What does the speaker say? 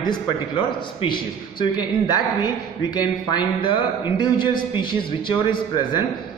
This particular species. So you can, in that way we can find the individual species whichever is present.